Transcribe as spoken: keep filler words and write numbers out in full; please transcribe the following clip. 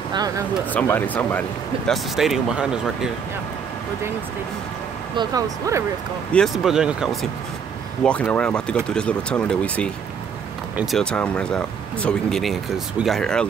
I don't know who. Somebody, somebody. That's the stadium behind us right there. Yeah, Bojangles Stadium. Well, Coliseum, whatever it's called. Yeah, it's the Bojangles Coliseum. Walking around, about to go through this little tunnel that we see until time runs out, so we can get in, because we got here early.